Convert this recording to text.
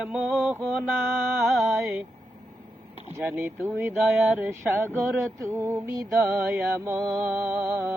মোহনায়। জানি তুমি দয়ার সাগর, তুমি দয়াময়।